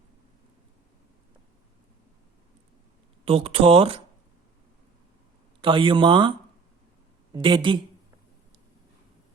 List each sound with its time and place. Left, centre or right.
3.2 s speech: right
5.6 s speech: right
7.3 s speech: centre